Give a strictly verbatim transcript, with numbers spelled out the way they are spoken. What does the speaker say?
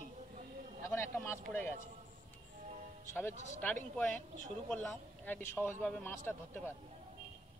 এখন একটা মাছ পড়ে গেছে, সবে স্টার্টিং পয়েন্ট শুরু করলাম, একটি সহজভাবে মাছটা ধরতে পারবে।